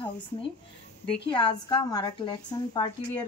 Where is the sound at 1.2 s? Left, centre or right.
Centre.